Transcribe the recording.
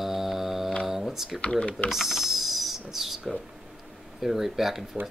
Let's get rid of this. Let's just go iterate back and forth.